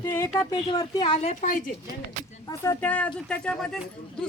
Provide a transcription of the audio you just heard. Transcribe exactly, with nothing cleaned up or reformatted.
ते एका पेजवरती आले पाहिजे असं त्या अजून त्याच्यामध्ये.